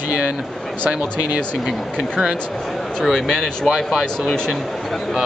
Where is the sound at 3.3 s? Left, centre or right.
Centre.